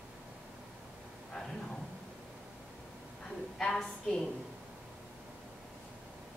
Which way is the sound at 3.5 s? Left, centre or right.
Centre.